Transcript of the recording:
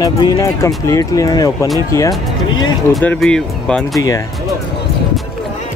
अभी ना कम्प्लीटली इन्होंने ओपन नहीं किया, उधर भी बंद ही है।